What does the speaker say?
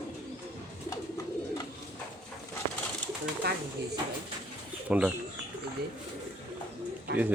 পাখি খেয়েছি ভাই। কোনটা? এই যে। কি?